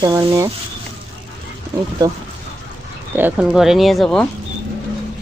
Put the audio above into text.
আমার মেয়ে। এই তো এখন ঘরে নিয়ে যাব।